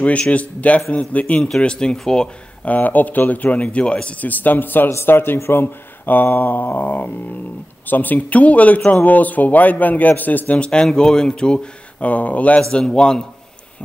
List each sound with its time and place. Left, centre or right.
0.0 s a man's voice: left
2.6 s a man's voice: left